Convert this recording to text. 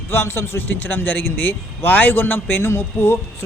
విధ్వంసం సృష్టించడం జరిగింది. వాయుగుండం పెను ముప్పు.